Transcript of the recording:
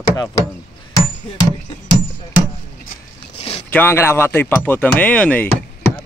Travando. Quer uma gravata aí pra pôr também, Ney?